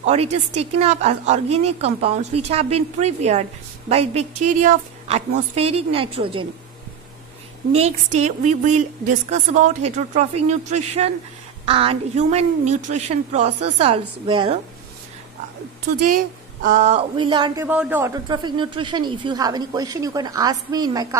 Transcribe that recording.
Or it is taken up as organic compounds which have been prepared by bacteria of atmospheric nitrogen. Next day we will discuss about heterotrophic nutrition and human nutrition process as well. Today we learned about the autotrophic nutrition. If you have any question, you can ask me in my